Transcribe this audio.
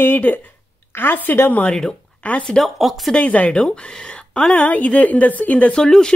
ஆசிடா மாறிடும், ஆசிடா ஆக்சிடைஸ் ஆயிடும். ஆனா இது இந்த சொல்யூஷன்.